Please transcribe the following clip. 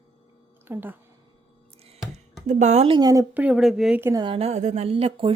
കണ്ടോ, ഇത് ബാർലി ഞാൻ എപ്പോഴും ഇവിടെ ഉപയോഗിക്കുന്നതാണ്. അത് നല്ല.